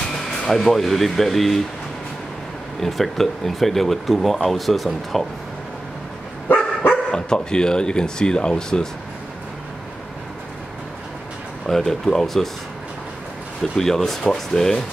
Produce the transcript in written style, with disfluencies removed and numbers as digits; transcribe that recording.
Eyeball is really badly infected. In fact, there were two more ulcers on top. On top here, you can see the ulcers. There are two ulcers, the two yellow spots there.